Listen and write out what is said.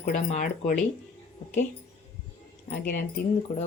ಕೂಡ ಮಾಡ್ಕೊಳ್ಳಿ. ಓಕೆ, ಹಾಗೆ ನಾನು ತಿಂದು ಕೂಡ.